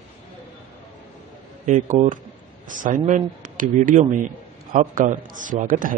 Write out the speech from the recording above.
एक और असाइनमेंट की वीडियो में आपका स्वागत है।